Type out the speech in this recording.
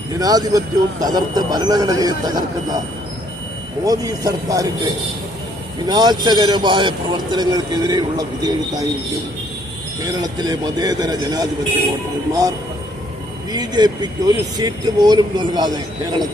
ജനാധിപത്യവും തകർത്ത് ഭരണഘടനയെ തകർക്കുന്ന മോദി സർക്കാരിന്റെ വിനാശകരമായ പ്രവർത്തനങ്ങൾക്കെതിരെയുള്ള വിധിയെഴുത്തായിരിക്കും കേരളത്തിലെ മതേതര ജനാധിപത്യ വോട്ടർമാർ ബിജെപിക്ക് ഒരു സീറ്റ് പോലും നൽകാതെ കേരളത്തിൽ.